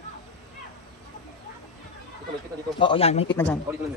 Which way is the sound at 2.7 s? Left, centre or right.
Centre.